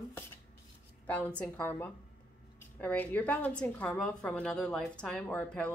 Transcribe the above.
Balancing karma. All right, you're balancing karma from another lifetime or a parallel.